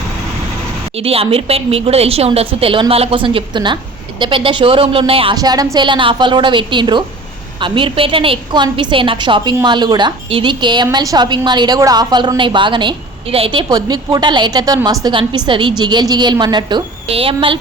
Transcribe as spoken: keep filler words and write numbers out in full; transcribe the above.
ఇది అమీర్పేట్, మీకు కూడా తెలిసే ఉండొచ్చు, తెలియని వాళ్ళ కోసం చెప్తున్నా. పెద్ద పెద్ద షోరూమ్లు ఉన్నాయి. ఆషాఢం సేల్ అని ఆఫర్లు కూడా పెట్టిండ్రు. అమీర్పేటనే ఎక్కువ అనిపిస్తాయి నాకు షాపింగ్ మాల్ కూడా. ఇది KML shopping mall, ఈడ కూడా ఆఫర్లు ఉన్నాయి బాగానే. ఇదైతే పొద్దుమికి పూట లైట్లతో మస్తు కనిపిస్తుంది, జిగేల్ జిగేల్ అన్నట్టు. కేఎంఎల్.